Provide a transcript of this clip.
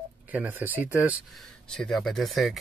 Que necesites, si te apetece.